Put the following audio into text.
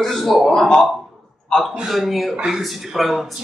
Повезло, а? А откуда они появились, эти правила?